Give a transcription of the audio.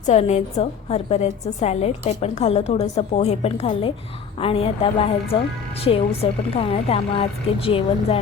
चण्याचं हरभऱ्याचं सॅलेड, ते पण खाल्लं, थोडंसं पोहे पण खाल्ले आणि आता बाहेर जाऊन शेव उसळ पण खाणार. त्यामुळे आज काही जेवण जाणार.